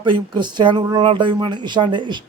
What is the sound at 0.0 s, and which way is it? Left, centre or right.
Speech, centre.